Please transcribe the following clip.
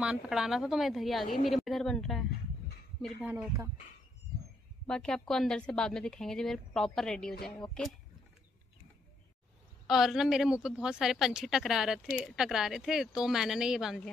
सामान पकड़ाना था तो मैं इधर ही आ गई। मेरे घर बन रहा है मेरी बहनों का। बाकी आपको अंदर से बाद में दिखाएंगे जब मेरे प्रॉपर रेडी हो जाएगा। ओके। और ना मेरे मुंह पे बहुत सारे पंछी टकरा रहे थे तो मैंने ना ये बांध लिया।